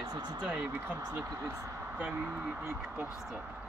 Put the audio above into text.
So today we come to look at this very unique bus stop.